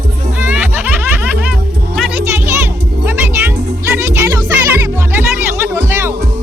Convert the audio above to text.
เราดีใจแฮง บ่แม่นหยัง เราดีใจลูกชายเราได้บวชแล้ว เราเลี้ยงมาโดนแล้ว